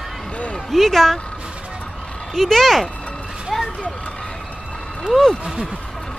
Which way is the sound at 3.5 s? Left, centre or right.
Centre.